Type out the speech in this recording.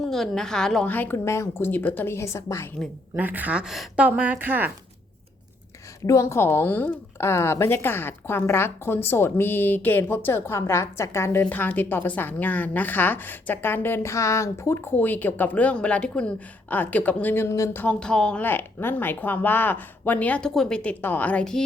เงินนะคะ ลองให้คุณแม่ของคุณหยิบลอตเตอรี่ให้สักใบหนึ่งนะคะ ต่อมาค่ะ ดวงของ บรรยากาศความรักคนโสดมีเกณฑ์พบเจอความรักจากการเดินทางติดต่อประสานงานนะคะ จากการเดินทางพูดคุยเกี่ยวกับเรื่องเวลาที่คุณเกี่ยวกับเงินเงินเงินทองทองแหละ นั่นหมายความว่าวันนี้ถ้าคุณไปติดต่ออะไรที่